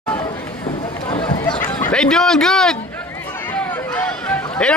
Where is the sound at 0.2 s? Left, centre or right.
Centre.